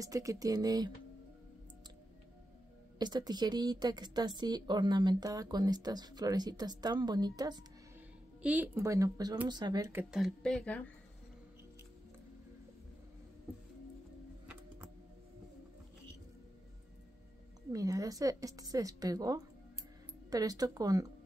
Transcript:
Este que tiene esta tijerita que está así ornamentada con estas florecitas tan bonitas. Y bueno, pues vamos a ver qué tal pega. Mira, este se despegó, pero esto con